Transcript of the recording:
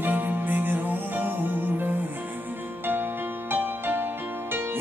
You make it all right.